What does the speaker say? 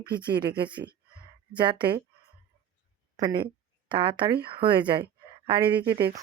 ভিজিয়ে রেখেছি যাতে মানে তাড়াতাড়ি হয়ে যায়। আর এদিকে দেখুন।